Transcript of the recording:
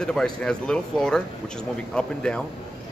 The device, it has a little floater, which is moving up and down.